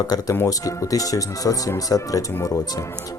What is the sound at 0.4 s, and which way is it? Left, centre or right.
Speech, left.